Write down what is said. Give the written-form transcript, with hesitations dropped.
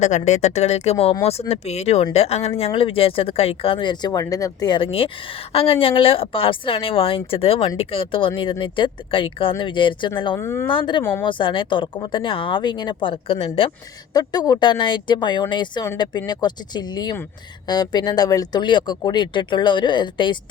കണ്ടേ, തട്ടുകടയിലേക്ക് മോമോസ് എന്ന പേരുമുണ്ട്. അങ്ങനെ ഞങ്ങൾ വിചാരിച്ചത് കഴിക്കാമെന്ന് വിചാരിച്ച് വണ്ടി നിർത്തി ഇറങ്ങി. അങ്ങനെ ഞങ്ങൾ പാർസലാണേ വാങ്ങിച്ചത്. വണ്ടിക്കകത്ത് വന്നിരുന്നിട്ട് കഴിക്കാമെന്ന് വിചാരിച്ചു. നല്ല ഒന്നാന്തരം മോമോസാണേ. തുറക്കുമ്പോൾ തന്നെ ആവി ഇങ്ങനെ പറക്കുന്നുണ്ട്. തൊട്ട് കൂട്ടാനായിട്ട് മയോണൈസും ഉണ്ട്, പിന്നെ കുറച്ച് ചില്ലിയും പിന്നെന്താ വെളുത്തുള്ളിയൊക്കെ കൂടി ഇട്ടിട്ടുള്ള ഒരു ടേസ്റ്റി.